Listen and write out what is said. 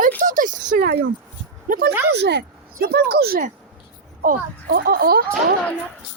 Ale tutaj strzelają! Na parkurze! Na parkurze! O, o, o, o, o.